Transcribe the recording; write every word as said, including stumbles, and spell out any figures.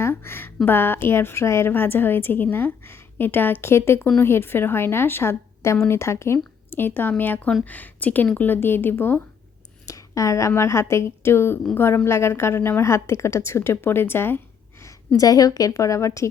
বা air fryer ভাজা হয়েছে কিনা। এটা খেতে কোনো হেরফের হয় না, স্বাদ তেমনই থাকে। এই তো আমি এখন চিকেনগুলো দিয়ে দিব। আর আমার হাতে একটু গরম লাগার কারণে আমার হাত থেকে ওটা ছুটে পড়ে যায়। যাই হোক, এরপর আবার ঠিক।